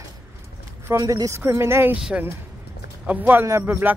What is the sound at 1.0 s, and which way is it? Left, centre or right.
Speech, right.